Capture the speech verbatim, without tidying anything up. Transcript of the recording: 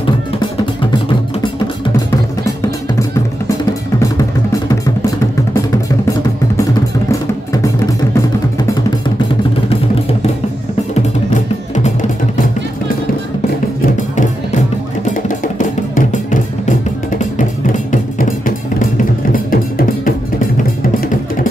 (no speech)